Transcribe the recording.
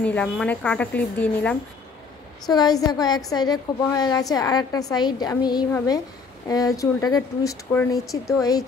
নিলাম, মানে কাঁটা ক্লিপ দিয়ে নিলাম। সো গাইস দেখো, এক সাইডে খোপা হয়ে গেছে, আর একটা সাইড আমি এইভাবে চুলটাকে টুইস্ট করে নিচ্ছি। তো এই